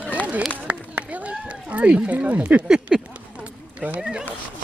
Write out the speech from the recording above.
Andy, really? How are you doing? Okay, go ahead. Go ahead and get it.